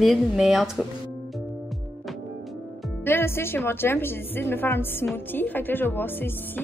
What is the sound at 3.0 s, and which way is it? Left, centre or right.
A woman's voice, left.